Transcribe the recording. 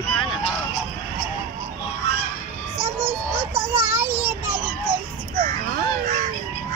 सब उसको पका रही है मेडिकल्स को। हाँ।